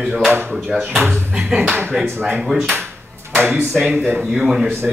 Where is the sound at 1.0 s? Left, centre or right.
Right.